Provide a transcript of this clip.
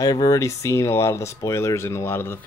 I've already seen a lot of the spoilers and a lot of the